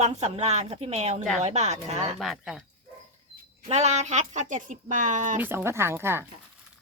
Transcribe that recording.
วังสำราญค่ะพี่แมว100 บาทค่ะ 100 บาทค่ะ นาราทัศน์ค่ะ70 บาท มีสองกระถางค่ะ